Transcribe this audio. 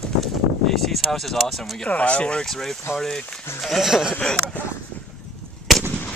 AC's house is awesome. We get fireworks, rave party.